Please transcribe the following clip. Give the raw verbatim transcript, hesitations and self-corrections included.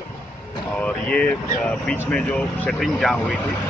और ये बीच में जो शटरिंग जहाँ हुई थी।